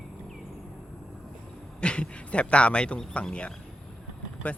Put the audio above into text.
แสบตาไหมตรงฝั่งเนี้ย เพื่อ